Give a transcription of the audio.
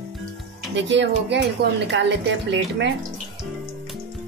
देखिए हो गया, इनको हम निकाल लेते हैं प्लेट में।